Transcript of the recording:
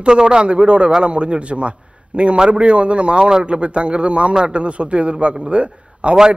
கொடுத்ததோட அந்த வீடோட வேலை முடிஞ்சிடுச்சுமா. நீங்கள் மறுபடியும் வந்து நம்ம மாமனார் வீட்டில் போய் தங்குறது, மாமனார்ட்ட இருந்து சொத்து எதிர்பார்க்கறது அவாய்ட்.